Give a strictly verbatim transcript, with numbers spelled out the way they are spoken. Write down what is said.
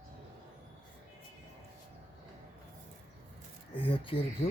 এই হচ্ছে এর ভিউ।